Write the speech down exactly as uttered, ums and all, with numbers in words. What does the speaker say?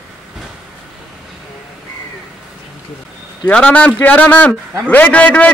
Kiara ma'am, Kiara ma'am, wait wait wait.